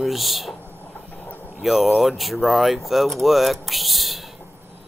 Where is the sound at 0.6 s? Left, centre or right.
Left.